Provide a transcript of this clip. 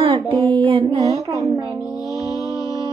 என்ன கண்மணியே.